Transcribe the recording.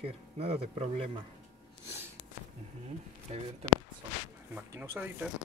Que nada de problema. Evidentemente son máquina usadita.